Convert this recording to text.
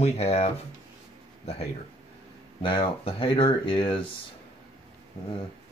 We have the Hator. Now, the Hator is,